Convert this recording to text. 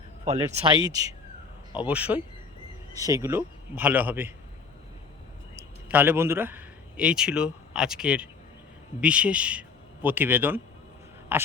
ফলের সাইজ অবশ্যই সেগুলো ভালো হবে। তাহলে বন্ধুরা, এই ছিল আজকের বিশেষ প্রতিবেদন।